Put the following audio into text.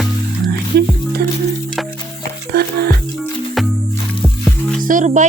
Survey.